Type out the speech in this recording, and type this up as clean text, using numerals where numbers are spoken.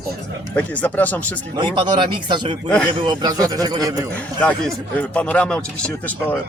Polskę. Tak jest, zapraszam wszystkich. No i Panoramixa, żeby później nie było obrażone, że go nie było. Tak jest. Panoramę oczywiście też.